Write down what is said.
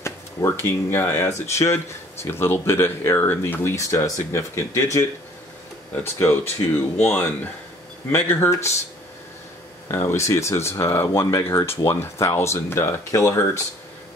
Working as it should. See a little bit of error in the least significant digit. Let's go to 1 megahertz. We see it says 1 megahertz, 1,000 kilohertz.